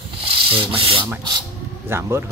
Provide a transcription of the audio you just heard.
Hơi mạnh quá mạnh, giảm bớt.